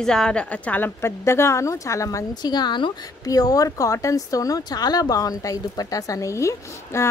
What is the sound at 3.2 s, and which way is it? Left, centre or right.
Speech, left.